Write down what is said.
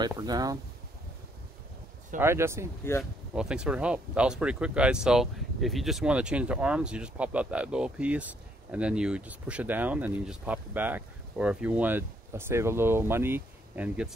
Wiper down. All right, Jesse. Yeah. Well, thanks for the help. That was pretty quick, guys. So if you just want to change the arms, you just pop out that little piece and then you just push it down and you just pop it back. Or if you want to save a little money and get